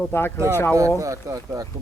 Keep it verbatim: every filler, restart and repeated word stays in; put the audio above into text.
Tak, leciało. Tak, tak, tak, tak.